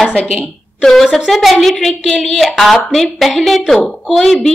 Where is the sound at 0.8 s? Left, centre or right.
Centre.